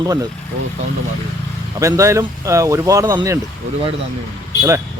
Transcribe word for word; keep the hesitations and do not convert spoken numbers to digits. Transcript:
വന്നത്. ഓ, സൗണ്ട് മാറി. അപ്പോൾ എന്തായാലും ആ, ഒരുപാട് നന്ദിയുണ്ട്. ഒരുപാട് നന്ദിയുണ്ട്. അല്ലേ?